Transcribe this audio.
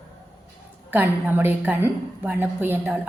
கண், நம்முடைய கண் வனப்பு என்றால்.